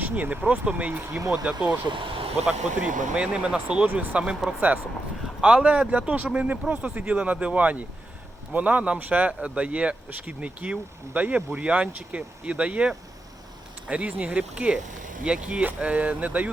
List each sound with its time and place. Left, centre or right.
0.0 s speech: right